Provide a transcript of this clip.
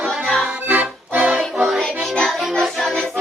Ой, горе, біда, лихо, що не.